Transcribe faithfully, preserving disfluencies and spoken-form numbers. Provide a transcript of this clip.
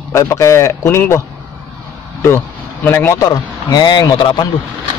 Eh, pakai kuning, boh. Tuh, naik motor. Ngeng, motor apaan tuh?